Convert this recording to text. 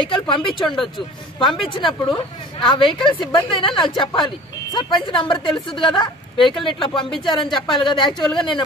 Vehicle పంపించి ఉండొచ్చు. పంపించినప్పుడు ఆ వెహికల్ సిబ్బంది అయినా నాకు చెప్పాలి. సర్పంచ్ నంబర్ తెలుస్తుంది కదా, వెహికల్ ఇట్లా పంపించారని చెప్పాలి కదా. యాక్చువల్గా నేను